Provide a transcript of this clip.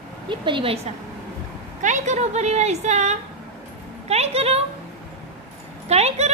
ये परी बाईसा काई करो, परी बाईसा काई करो, काई करो?